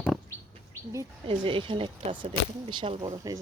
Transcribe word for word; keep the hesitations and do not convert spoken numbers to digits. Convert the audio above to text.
এই যে এখানে একটা আছে দেখেন, বিশাল বড়। এই যে।